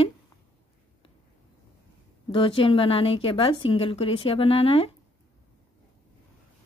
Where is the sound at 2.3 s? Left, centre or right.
Centre.